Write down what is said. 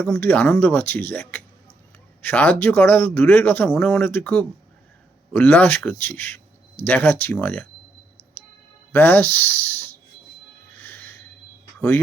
তুই আনন্দ পাচ্ছিস দেখ। সাহায্য করা তো দূরের কথা, মনে মনে তুই খুব উল্লাস করছিস, দেখাচ্ছি মজা। ব্যাস। হয়ে।